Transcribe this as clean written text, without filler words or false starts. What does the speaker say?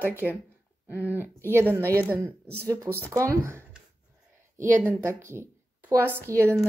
Takie 1 na 1 z wypustką. Jeden taki płaski, 1 na